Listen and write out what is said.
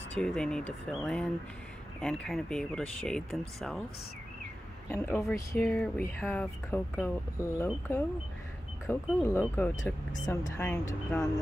Too, they need to fill in and kind of be able to shade themselves. And over here we have Cocoloco. Coco Loco took some time to put on.